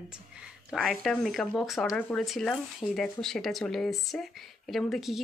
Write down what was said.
তো আরেকটা makeup box order করেছিলাম, এই দেখো সেটা চলে এসছে। এটার মধ্যে কী কী